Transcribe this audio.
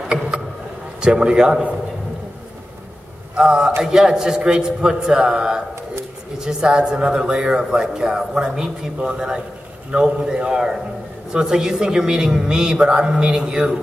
Tim, what do you got? Yeah, it's just great to put, it just adds another layer of like, when I meet people and then I know who they are. So it's like you think you're meeting me, but I'm meeting you.